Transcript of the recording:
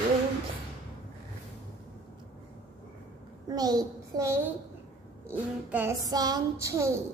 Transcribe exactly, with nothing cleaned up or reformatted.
May play in the sand chase.